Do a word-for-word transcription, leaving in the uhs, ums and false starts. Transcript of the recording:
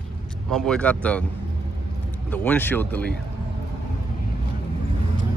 My boy got the, the windshield delete.